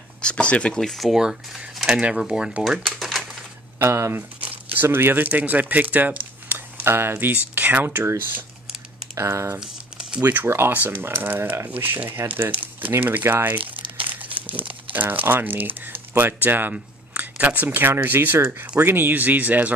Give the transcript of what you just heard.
Specifically for a Neverborn board. Some of the other things I picked up, these counters, which were awesome. I wish I had the name of the guy on me, but got some counters. These are, we're going to use these as